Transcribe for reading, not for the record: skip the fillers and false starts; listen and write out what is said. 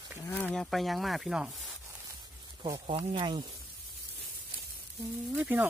ย่างไปย่างมาพี่น้อง พ้อของใหญ่ อุ้ย พี่น้อง